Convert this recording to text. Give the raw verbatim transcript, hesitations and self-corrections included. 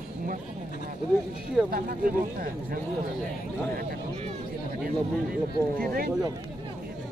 Jadi siap. Labu labu soyong.